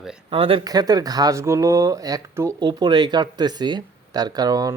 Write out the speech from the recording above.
আমাদের ক্ষেতের ঘাসগুলো একটু উপরেই কাটতেছি, তার কারণ।